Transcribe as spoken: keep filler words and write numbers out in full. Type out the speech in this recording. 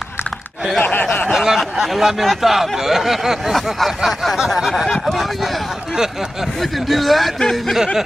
É, la- é lamentável. Oh yeah, we can do that, baby.